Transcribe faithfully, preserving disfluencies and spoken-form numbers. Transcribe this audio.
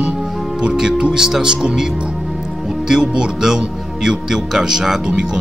Porque tu estás comigo, o teu bordão e o teu cajado me consolam.